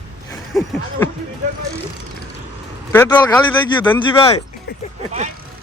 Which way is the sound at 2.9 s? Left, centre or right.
Centre.